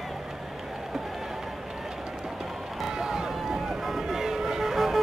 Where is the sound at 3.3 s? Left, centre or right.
Centre.